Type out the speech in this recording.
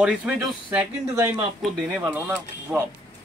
और इसमें जो सेकंड डिजाइन मैं आपको देने वाला हूँ ना, वाह।